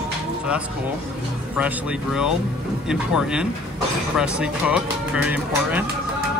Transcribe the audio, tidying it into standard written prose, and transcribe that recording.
So that's cool. Freshly grilled, important. Freshly cooked, very important.